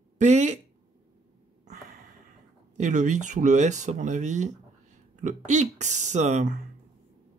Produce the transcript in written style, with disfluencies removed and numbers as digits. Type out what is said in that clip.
P. Et le X ou le S, à mon avis. Le X.